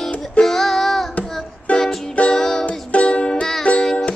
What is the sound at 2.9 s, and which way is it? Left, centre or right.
Music, left.